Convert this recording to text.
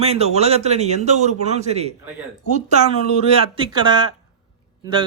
இந்த உலகத்துல நீ எந்த ஊருக்கு போனாலும் சரி, கூத்தாநல்லூர், அத்திக்கடை, இந்த